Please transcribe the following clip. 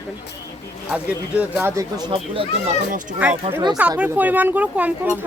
আজকে ভিডিওতে যা দেখবেন সবগুলো একদম মাথা নষ্ট করে অফার প্রাইস। কাপড়ের পরিমাণগুলো কম কম।